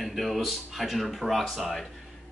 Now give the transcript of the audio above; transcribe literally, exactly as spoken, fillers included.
Dose hydrogen peroxide.